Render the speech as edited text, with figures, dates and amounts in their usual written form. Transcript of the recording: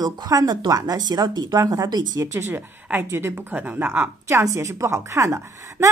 宽的、短的写到底端和它对齐，这是绝对不可能的啊，这样写是不好看的。那。